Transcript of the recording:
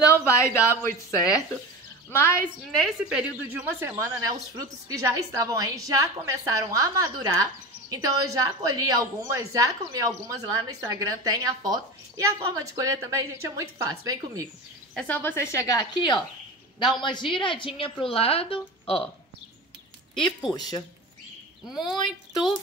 Não vai dar muito certo. Mas nesse período de uma semana, né, os frutos que já estavam aí já começaram a madurar. Então eu já colhi algumas, já comi algumas lá no Instagram, tem a foto. E a forma de colher também, gente, é muito fácil, vem comigo. É só você chegar aqui, ó, dar uma giradinha pro lado, ó, e puxa. Muito